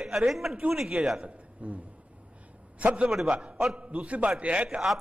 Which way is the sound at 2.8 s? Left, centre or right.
Right.